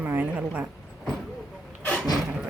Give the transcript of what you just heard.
ไม้นะคะลูกค้า นี่ค่ะ